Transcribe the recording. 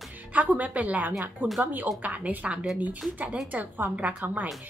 ถ้าคุณไม่เป็นแล้วเนี่ย คุณก็มีโอกาสใน 3 เดือนนี้ที่จะได้เจอความรักครั้งใหม่